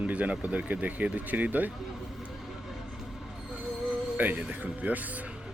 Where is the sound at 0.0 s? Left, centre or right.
Right.